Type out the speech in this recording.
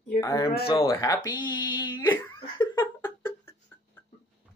You're I am so happy.